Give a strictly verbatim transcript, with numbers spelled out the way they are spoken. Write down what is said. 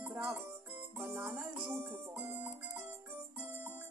Bravo! Banana je žute boje.